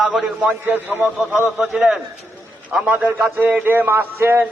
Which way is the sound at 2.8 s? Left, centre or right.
Right.